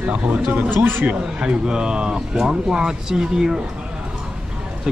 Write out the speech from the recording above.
然后这个猪血，还有个黄瓜鸡丁。这。